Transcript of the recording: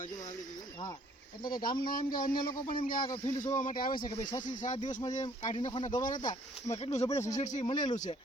હા, એટલે કે ગામના એમ કે અન્ય લોકો પણ એમ કે આ ફિલ્ડ જોવા માટે આવે છે કે ભાઈ 6 થી 7 દિવસમાં જે કાઢી નાખવાના ગવાર હતા એમાં કેટલું જબરદસ્ત રિઝલ્ટ છે એ મળેલું છે.